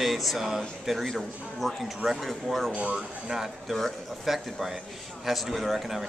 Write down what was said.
States that are either working directly with water or not, they're affected by it. It has to do with our economic.